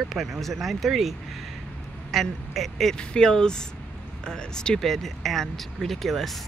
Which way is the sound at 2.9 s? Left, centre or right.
Centre.